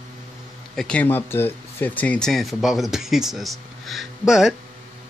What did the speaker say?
It came up to $15.10 for both of the pizzas. But